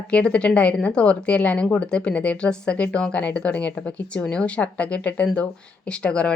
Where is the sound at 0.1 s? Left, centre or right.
Centre.